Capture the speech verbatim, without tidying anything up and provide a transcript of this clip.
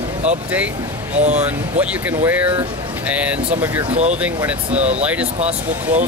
Update on what you can wear and some of your clothing when it's the lightest possible clothing.